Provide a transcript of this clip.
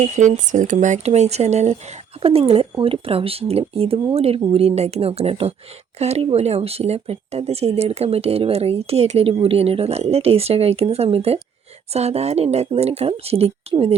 Friends, welcome back to my channel. അപ്പോൾ നിങ്ങൾ ഒരു പ്രാവശ്യമെങ്കിലും ഇതുപോലൊരു പൂരി ഉണ്ടാക്കി നോക്കണം കേട്ടോ. കറി പോലെ ആവശ്യമില്ല, പെട്ടെന്ന് ചെയ്തെടുക്കാൻ പറ്റിയ ഒരു വെറൈറ്റി ആയിട്ടുള്ളൊരു പൂരിയാണ് കേട്ടോ. നല്ല ടേസ്റ്റാണ് കഴിക്കുന്ന സമയത്ത്. സാധാരണ ഉണ്ടാക്കുന്നതിനേക്കാളും ശരിക്കും.